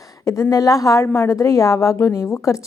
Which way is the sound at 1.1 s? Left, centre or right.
Left.